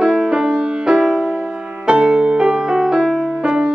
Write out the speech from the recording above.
(no speech)